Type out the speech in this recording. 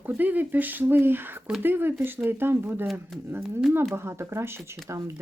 Куди ви пішли, і там буде набагато краще, чи там, де.